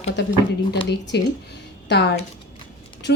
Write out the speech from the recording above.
কথা ভেবে রিডিংটা দেখছেন তার।